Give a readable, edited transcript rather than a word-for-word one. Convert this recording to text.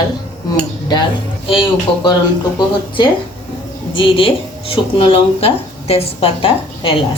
মুগ ডাল। এই উপকরণটুকু হচ্ছে জিরে, শুকনো লঙ্কা, তেজপাতা, এলাচ।